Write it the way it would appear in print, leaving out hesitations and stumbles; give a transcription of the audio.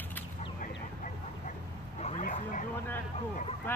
When you see him doing that, pull.